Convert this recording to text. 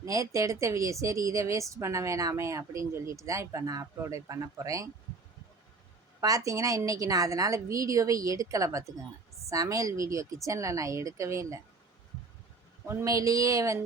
நேற்று எடுத்த வீடியோ, சரி இதை வேஸ்ட் பண்ண வேணாமே அப்படின்னு சொல்லிட்டு தான் இப்போ நான் அப்லோடு பண்ண போகிறேன். பார்த்தீங்கன்னா இன்றைக்கி நான் அதனால் வீடியோவே எடுக்கலை பார்த்துக்கோங்க. சமையல் வீடியோ கிச்சனில் நான் எடுக்கவே இல்லை. உண்மையிலேயே.